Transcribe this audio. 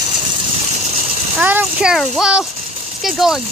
I don't care. Well, let's get going.